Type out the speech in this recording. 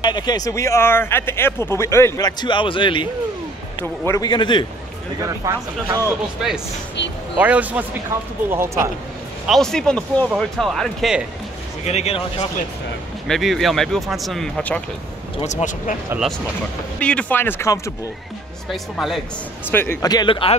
Right, okay, so we are at the airport, but we're early. We're like 2 hours early. So what are we gonna do? We're gonna find some comfortable space. Ariel just wants to be comfortable the whole time. I will sleep on the floor of a hotel. I don't care. We're gonna get hot chocolate. Maybe, yeah, maybe we'll find some hot chocolate. Do you want some hot chocolate? I love some hot chocolate. What do you define as comfortable? Space for my legs. Okay, look, I have